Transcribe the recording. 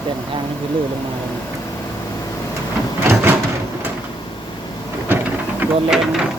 แต่งทางให้เทรลเลอร์ลงมาแล้วนะ ตัวแรง